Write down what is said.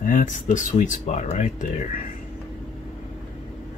That's the sweet spot right there.